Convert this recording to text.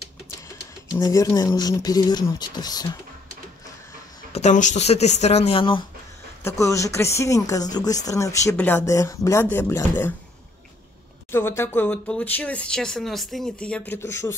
И, наверное, нужно перевернуть это все. Потому что с этой стороны оно такое уже красивенькое, с другой стороны вообще блядое. Блядое, блядое. Что вот такое вот получилось. Сейчас оно остынет, и я притрушу.